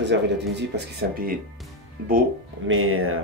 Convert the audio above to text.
Réservé la Tunisie parce que c'est un pays beau, mais.